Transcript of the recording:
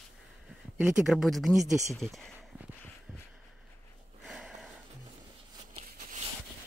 Или тигр будет в гнезде сидеть?